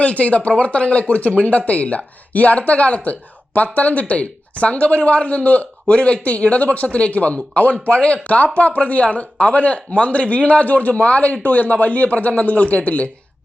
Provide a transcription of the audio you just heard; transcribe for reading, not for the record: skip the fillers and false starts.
ചെയ്ത പ്രവർത്തനങ്ങളെക്കുറിച്ച് മിണ്ടത്തേയില്ല. ഈ അടുത്ത കാലത്ത് പത്തനംതിട്ടയിൽ സംഘപരിവാറിൽ നിന്ന് ഒരു വ്യക്തി ഇടതുപക്ഷത്തിലേക്ക് വന്നു. അവൻ പഴയ കാപ്പ പ്രതിയാണ്. അവന് മന്ത്രി വീണ ജോർജ് മാലയിട്ടു എന്ന വലിയ പ്രചരണം നിങ്ങൾ കേട്ടില്ലേ?